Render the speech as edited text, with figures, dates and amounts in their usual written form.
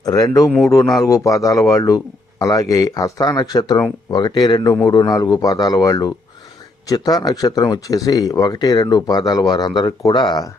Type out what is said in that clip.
2, 3, 4 పాదాల వాళ్ళు, అలాగే హస్తా నక్షత్రం 1, 2, 3, 4 పాదాల వాళ్ళు, చిత్తా నక్షత్రం వచ్చేసి 1, 2 పాదాల వారందరికీ కూడా.